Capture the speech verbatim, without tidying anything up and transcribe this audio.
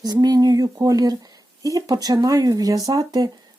Змінюю колір і починаю в'язати.